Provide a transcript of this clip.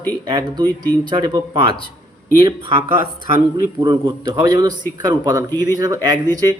1, 2, 3, 4 এবং 5 এর ফাঁকা স্থানগুলি পূরণ করতে হবে। যেমন শিক্ষার উপাদান কী কী দিয়েছে দেখো, 1 দিয়েছে।